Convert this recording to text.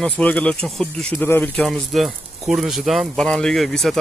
So'raganlar uchun xuddi shu дробилка mizda ko'rinishidan balandligi, высота.